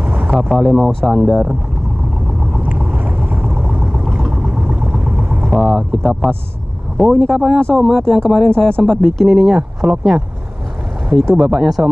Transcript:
Kapalnya mau sandar. Wah, kita pas. Oh, ini kapalnya Somat yang kemarin saya sempat bikin ininya, vlognya. Itu bapaknya Somat.